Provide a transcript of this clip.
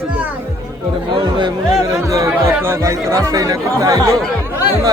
পরে মামুন ভাই মনে করেন যে কত ভাই তো রাজশাহী না করতে আইলো।